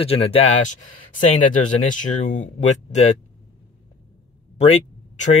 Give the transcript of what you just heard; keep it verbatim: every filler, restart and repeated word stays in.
In the dash saying that there's an issue with the brake trailer.